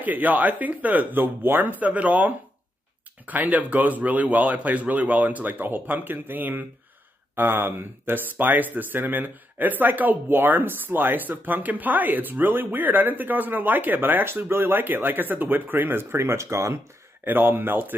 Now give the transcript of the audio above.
Y'all, I think the warmth of it all kind of goes really well. It plays really well into like the whole pumpkin theme. The spice, the cinnamon. It's like a warm slice of pumpkin pie. It's really weird. I didn't think I was gonna like it, but I actually really like it. Like I said, the whipped cream is pretty much gone. It all melted.